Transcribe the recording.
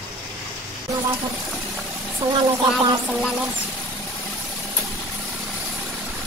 शिमला मिर्च, प्याज और शिमला मिर्च।